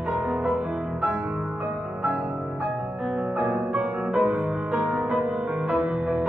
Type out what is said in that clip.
(no speech)